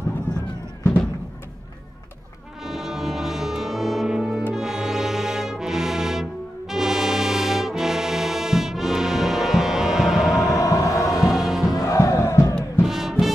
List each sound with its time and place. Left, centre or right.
0.3 s a sound: left
2.6 s brass instrument: centre
10.5 s music: left
11.1 s music: centre
11.7 s music: left
12.8 s music: centre